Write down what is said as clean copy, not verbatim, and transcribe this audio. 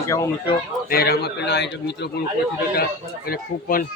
કહેવા મિત્રો, એ રામાપીરના આયોજક મિત્રો પણ ઉપસ્થિત હતા અને ખૂબ પણ.